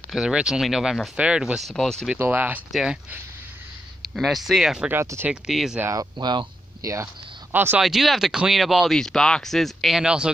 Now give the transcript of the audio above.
Because originally November 3rd was supposed to be the last day. And I see I forgot to take these out. Well, yeah. Also, I do have to clean up all these boxes and also